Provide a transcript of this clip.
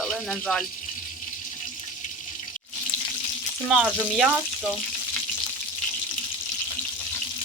Але, на жаль, смажу м'ясо.